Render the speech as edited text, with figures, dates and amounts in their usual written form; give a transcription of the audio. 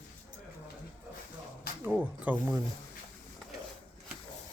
โอ้90,000